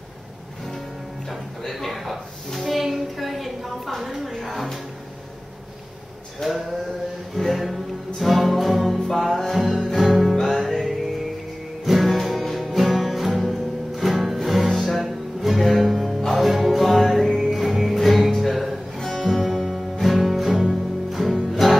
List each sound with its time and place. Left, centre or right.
1.6 s a man's voice: centre
2.6 s a sound: centre
4.4 s music: centre
6.4 s a sound: centre
7.3 s music: centre
11.8 s music: centre
18.9 s music: centre